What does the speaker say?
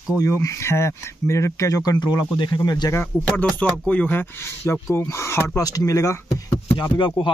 जो है मिरर के जो कंट्रोल आपको देखने को मिल जाएगा। ऊपर दोस्तों आपको जो है जो आपको हार्ड प्लास्टिक मिलेगा, यहाँ पे भी आपको।